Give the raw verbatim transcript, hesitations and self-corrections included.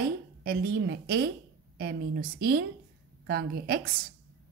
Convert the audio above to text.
Er lige med a er minus en gange x.